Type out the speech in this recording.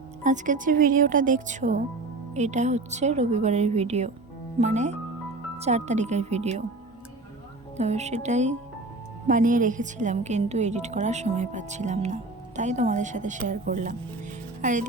আজকের যে ভিডিওটা দেখছো এটা হচ্ছে রবিবারের ভিডিও, মানে 4 তারিখের ভিডিও। তো সেটাই বানিয়ে রেখেছিলাম, কিন্তু এডিট করার সময় পাচ্ছিলাম না, তাই তোমাদের সাথে শেয়ার করলাম। আর।